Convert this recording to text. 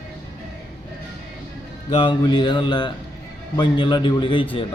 ഗാംഗുലിയിലെ നല്ല ഭംഗിയുള്ള അടിപൊളി കഴിച്ചേട്ടാ.